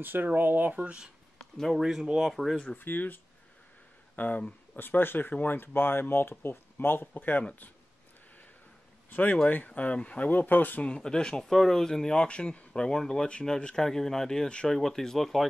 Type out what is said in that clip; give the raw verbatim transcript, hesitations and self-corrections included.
Consider all offers. No reasonable offer is refused, um, especially if you're wanting to buy multiple multiple cabinets. So anyway, um, I will post some additional photos in the auction, but I wanted to let you know, just kind of give you an idea and show you what these look like.